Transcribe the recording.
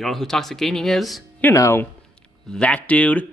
You don't know who Toxic Gaming is? You know, that dude.